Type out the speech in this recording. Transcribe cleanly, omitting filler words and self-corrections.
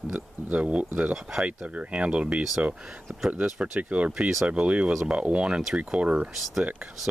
the height of your handle to be. So this particular piece, I believe, was about 1 3/4 thick.